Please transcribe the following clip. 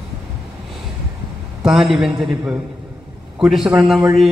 താലി വെഞ്ചരിപ്പ്. കുരിശുമരണം വഴി.